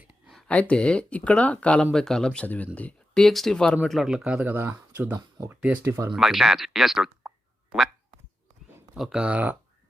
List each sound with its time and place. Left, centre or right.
0.4 s speech: centre
3.8 s speech: centre
4.5 s speech: right
5.5 s speech: centre
5.8 s speech: right
6.1 s speech: centre
9.0 s speech: centre